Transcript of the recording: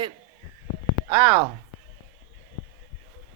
อ้าว